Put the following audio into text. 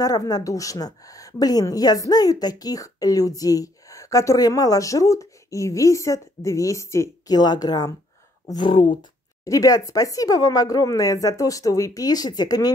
Равнодушна. Блин, я знаю таких людей, которые мало жрут и весят 200 килограмм. Врут. Ребят, спасибо вам огромное за то, что вы пишете, комментируете.